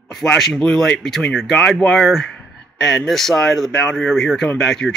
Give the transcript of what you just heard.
A flashing blue light between your guide wire and this side of the boundary over here coming back to your